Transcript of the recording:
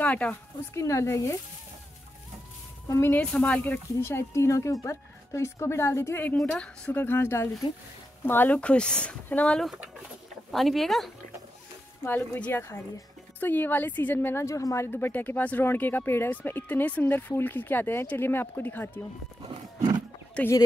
आटा उसकी नल है ये, मम्मी ने संभाल के रखी थी शायद टीनों के ऊपर, तो इसको भी डाल देती हूँ। एक मुठा सूखा घास डाल देती हूँ। मालू खुश है ना, मालू पानी पिएगा, मालू गुजिया खा रही है। तो ये वाले सीजन में ना जो हमारे दुपट्टिया के पास रौनके का पेड़ है उसमें इतने सुंदर फूल खिल के आते हैं। चलिए मैं आपको दिखाती हूँ। तो ये।